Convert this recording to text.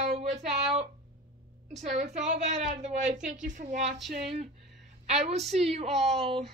With all that out of the way, thank you for watching. I will see you all.